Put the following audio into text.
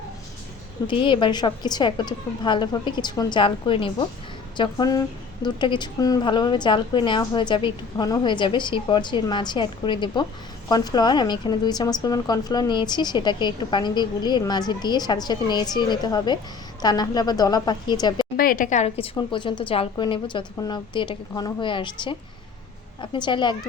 দিয়ে এবার সব কিছু একত্রে খুব ভালোভাবে কিছুক্ষণ জাল করে নেব। যখন দুধটা কিছুক্ষণ ভালোভাবে জাল করে নেওয়া হয়ে যাবে, একটু ঘন হয়ে যাবে, সেই পর্যায়ের মাঝে অ্যাড করে দেব কর্নফ্লাওয়ার। আমি এখানে 2 চামচ পরিমাণ কর্নফ্লাওয়ার নিয়েছি, সেটাকে একটু পানি দিয়ে গুলিয়ে এর মাঝে দিয়ে সাথে সাথে নেড়ে চেড়ে নিতে হবে, তা না হলে আবার দলা পাকিয়ে যাবে। এবার এটাকে আরও কিছুক্ষণ পর্যন্ত জাল করে নেব, যতক্ষণ না অবধি এটাকে ঘন হয়ে আসছে। আপনি চাইলে একদম।